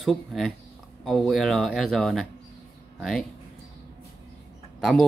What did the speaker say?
Sub này, O L E R này. Đấy. 8